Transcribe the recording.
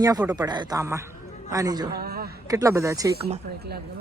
અહીંયા ફોટો પડાયો હતો આમાં. આની જો, કેટલા બધા છે એકમાં.